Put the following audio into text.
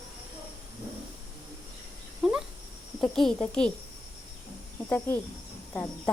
না? এটা কি? এটা কি? এটা কি? দাদা।